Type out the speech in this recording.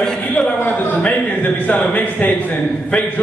He look like one of the Jamaicans that be selling mixtapes and fake.